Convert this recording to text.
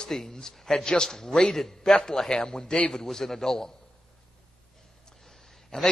Philistines had just raided Bethlehem when David was in Adullam. And they